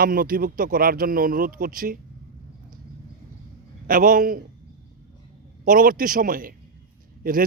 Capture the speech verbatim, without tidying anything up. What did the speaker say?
নথিভুক্ত করার জন্য অনুরোধ করছি এবং পরবর্তী সময়ে।